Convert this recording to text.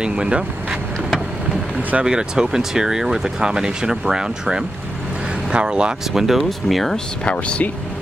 Window. Inside we got a taupe interior with a combination of brown trim, power locks, windows, mirrors, power seat.